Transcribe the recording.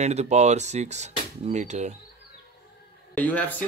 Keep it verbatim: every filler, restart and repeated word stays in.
ten to the power six meter. You have seen.